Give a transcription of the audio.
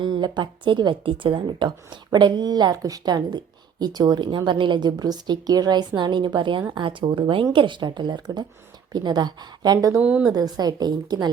നല്ല പച്ചരി വറ്റിച്ചതാണ് കേട്ടോ. ഇവിടെ എല്ലാവർക്കും ഇഷ്ടമാണിത് ഈ ചോറ്. ഞാൻ പറഞ്ഞില്ല ജബ്രു സ്റ്റിക്കി റൈസ് എന്നാണ് ഇനി പറയാന്ന്. ആ ചോറ് ഭയങ്കര ഇഷ്ടമാണ് കേട്ടോ എല്ലാവർക്കും ഇവിടെ. പിന്നെ അതാ 2-3 ദിവസമായിട്ട് എനിക്ക് നല്ല